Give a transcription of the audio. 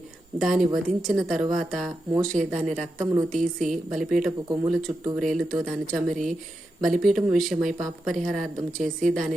దాని వధించిన తరువాత మోషే దాని రక్తమును తీసి బలిపీఠపు కొమ్ముల చుట్టూ వ్రేలుతో దాన్ని చమిరి బలిపీఠము విషయమై పాప పరిహారార్థం చేసి దాని.